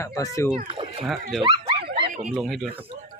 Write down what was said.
ปลาซิวนะฮะเดี๋ยว ผมลงให้ดูนะครับ